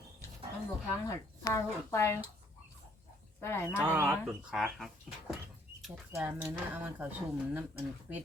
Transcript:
มันบอกครั้งหัดพาลูกไป ไปไหนมา ป้า นะ จนขาหัก จัดการมันนะเอามันเข้าชุ่มน้ำมันปิด